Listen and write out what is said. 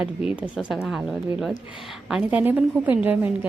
बीत असं सगळं हलवत बिलवत आणि त्याने पण खूप एन्जॉयमेंट केलं.